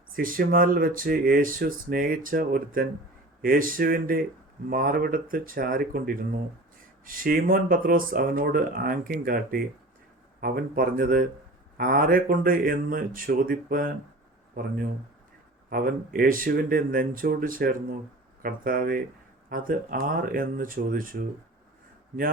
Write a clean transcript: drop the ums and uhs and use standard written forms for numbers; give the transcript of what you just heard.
ശിഷ്യന്മാരിൽ വെച്ച് യേശു സ്നേഹിച്ച ഒരുത്തൻ യേശുവിന്റെ മാർവിടത്ത് ചാരിക്കൊണ്ടിരുന്നു. ശീമോൻ പത്രോസ് അവനോട് ആംഗ്യം കാട്ടി അവൻ പറഞ്ഞത് ആരെക്കൊണ്ട് എന്ന് ചോദിപ്പാൻ പറഞ്ഞു. അവൻ യേശുവിന്റെ നെഞ്ചോട് ചേർന്നു, കർത്താവേ, അത് ആർ എന്ന് ചോദിച്ചു.